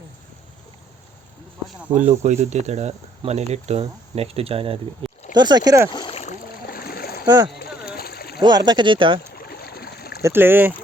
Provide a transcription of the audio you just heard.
ಹುಲ್ಲು ಕೊಯ್ದದ್ದೇ ತಡ, ಮನೇಲಿಟ್ಟು next join ಆದ್ವಿ. ತೋರ್ಸ ಕಿರ. ಹಾಂ, ಹ್ಞೂ, ಅರ್ಧ ಕೆಜಿ ಐತಾ? ಎತ್ಲಿ.